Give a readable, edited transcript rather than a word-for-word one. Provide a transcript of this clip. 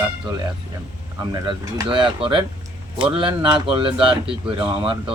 গাছতলে আছি আমি। আপনারা যদি দয়া করেন করলেন, না করলে তো আর কি করলাম, আমার তো।